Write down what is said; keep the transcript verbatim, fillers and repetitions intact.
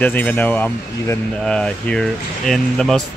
Doesn't even know I'm even uh, here in the most.